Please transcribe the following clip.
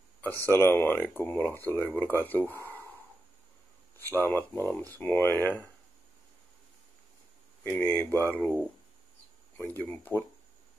Assalamualaikum warahmatullahi wabarakatuh. Selamat malam semuanya. Ini baru menjemput.